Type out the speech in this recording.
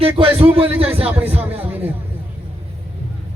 કે કોઈ શું બોલી જાય છે આપણી સામે આવીને.